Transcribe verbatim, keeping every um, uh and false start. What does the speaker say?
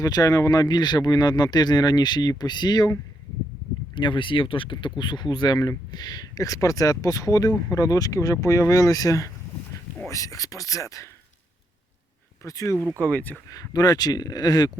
Звичайно, вона більша, бо і на, на тиждень раніше її посіяв. Я вже сіяв трошки в таку суху землю. Експарцет посходив, радочки вже появилися. Ось експарцет. Працюю в рукавицях. До речі, е,